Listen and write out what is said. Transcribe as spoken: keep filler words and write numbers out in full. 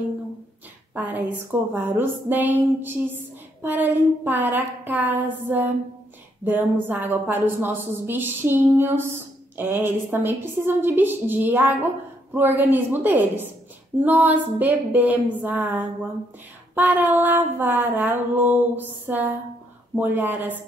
Para escovar os dentes, para limpar a casa. Damos água para os nossos bichinhos. É, eles também precisam de, de água para o organismo deles. Nós bebemos a água para lavar a louça, molhar as